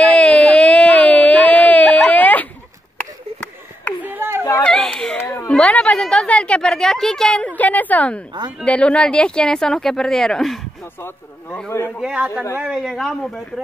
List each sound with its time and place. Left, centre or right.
0.0 s a sound: centre
4.0 s a sound: right
4.6 s baby cry: centre
5.5 s a woman's voice: centre
11.0 s speech: left
12.0 s a man's voice: centre
12.9 s speech: centre